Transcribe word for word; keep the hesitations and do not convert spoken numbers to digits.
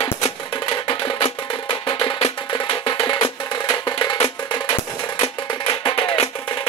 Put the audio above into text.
(no speech)